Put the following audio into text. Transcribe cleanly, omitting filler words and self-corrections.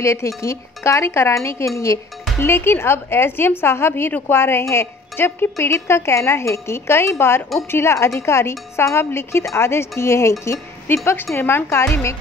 मिले थे कि कार्य कराने के लिए, लेकिन अब एसडीएम साहब ही रुकवा रहे हैं। जबकि पीड़ित का कहना है कि कई बार उप जिला अधिकारी साहब लिखित आदेश दिए हैं कि विपक्ष निर्माण कार्य में।